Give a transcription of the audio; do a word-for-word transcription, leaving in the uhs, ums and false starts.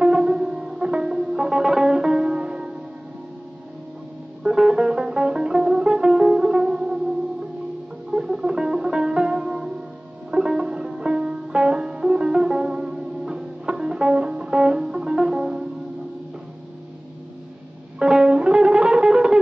(no speech)